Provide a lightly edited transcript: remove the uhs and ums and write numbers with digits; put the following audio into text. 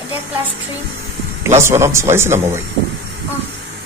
এতিয়া class 3। Class 1ত চলাইছিলা mobile? অঁ।